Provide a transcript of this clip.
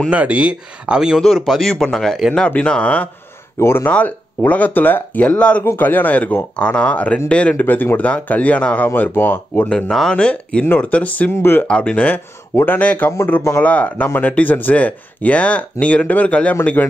முன்னாடி அவங்க வந்து ஒரு பதிவு பண்ணாங்க. என்ன அப்படின்னா, ஒரு நாள் உலகத்தில் எல்லாருக்கும் கல்யாணம் ஆயிருக்கும், ஆனால் ரெண்டே ரெண்டு பேர்த்துக்கு மட்டும்தான் கல்யாணம் ஆகாமல் இருப்போம். ஒன்று நான், இன்னொருத்தர் சிம்பு அப்படின்னு. உடனே கம்முன்னு இருப்பாங்களா நம்ம நெட்டிசன்ஸு? ஏன் நீங்கள் ரெண்டு பேரும் கல்யாணம் பண்ணிக்க